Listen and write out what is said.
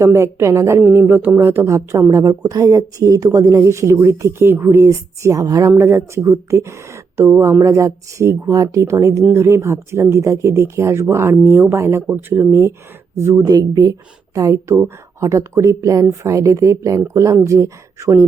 Welcome back to another mini blog. তোমরা হয়তো ভাবছো আমরা আবার কোথায় যাচ্ছি। এই তো কদিন আগে শিলিগুড়ি থেকে ঘুরে এসেছি, আবার আমরা যাচ্ছি ঘুরতে। তো আমরা যাচ্ছি গুয়াহাটি। তো অনেকদিন ধরেই ভাবছিলাম দিদাকে দেখে আসবো, আর মেয়েও বায়না করছিল, মেয়ে জু দেখবে। তাই তো হঠাৎ করেই প্ল্যান, ফ্রাইডেতে প্ল্যান করলাম যে শনিবার।